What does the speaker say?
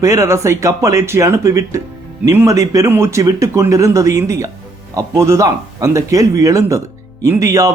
பேரரசை கப்பலேற்றி அனுப்பிவிட்டு நிம்மதி பெருமூச்சு விட்டுக் கொண்டிருந்தது இந்தியா. அப்போதுதான் அந்த கேள்வி எழுந்தது. இந்தியா.